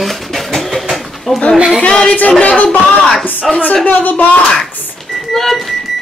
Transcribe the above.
Oh my God, it's another box! It's another box! Look!